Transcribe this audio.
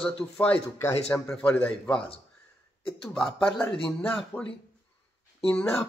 Tu fai? Tu caghi sempre fuori dal vaso. E tu vai a parlare di Napoli in Napoli.